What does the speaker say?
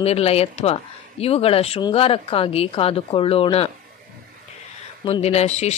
ನಿರ್ಲಯತ್ವ ಇವುಗಳ ಶೃಂಗಾರಕ್ಕಾಗಿ ಕಾದುಕೊಳ್ಳೋಣ. ಮುಂದಿನ ಶೀರ್ಷಿಕೆ.